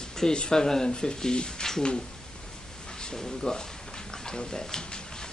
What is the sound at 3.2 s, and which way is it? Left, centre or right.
Speech, centre.